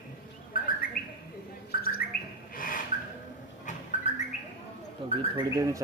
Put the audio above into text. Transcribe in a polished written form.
तो अभी थोड़ी देर में।